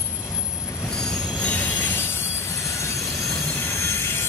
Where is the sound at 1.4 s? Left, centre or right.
Centre.